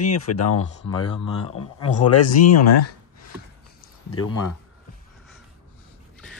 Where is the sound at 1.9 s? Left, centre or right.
Left.